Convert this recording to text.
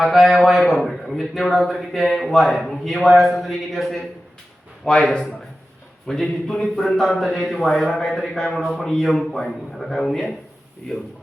हा काय? Y coordinate. मग इथनं एवढं अंतर किती आहे? वाय. मग हे वाय असेल तर हे किती असेल? वाय असणार आहे. म्हणजे इथून इथपर्यंत अंतर जे आहे ते वायला काहीतरी काय म्हणू आपण? M point. ह्याला काय म्हणूया? यम.